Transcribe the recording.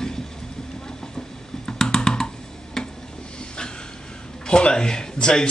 Holay,